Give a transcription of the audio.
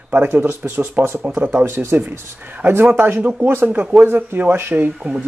para que outras pessoas possam contratar os seus serviços. A desvantagem do curso, a única coisa que eu achei, como